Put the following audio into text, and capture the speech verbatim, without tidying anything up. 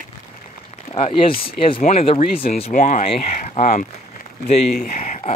uh, is, is one of the reasons why um, the uh,